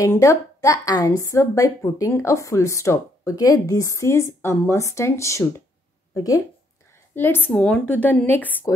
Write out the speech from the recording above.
End up the answer by putting a full stop. Okay, this is a must and should. Okay, let's move on to the next.